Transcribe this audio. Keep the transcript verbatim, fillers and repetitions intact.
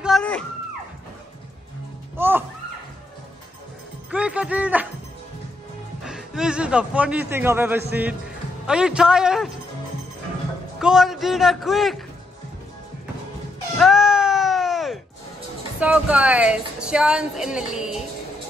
Got it! Oh! Quick, Adina! This is the funniest thing I've ever seen. Are you tired? Go on, Adina, quick! Hey! So guys, Sean's in the league.